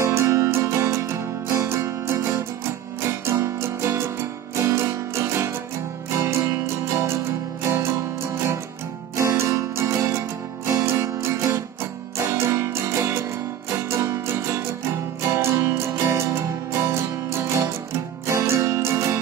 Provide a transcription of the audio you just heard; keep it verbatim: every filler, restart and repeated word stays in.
(no speech)